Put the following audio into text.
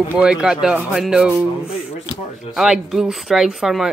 Boy got the hundos. I like blue stripes on my